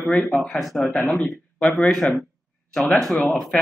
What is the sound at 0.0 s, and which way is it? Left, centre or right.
Speech, centre.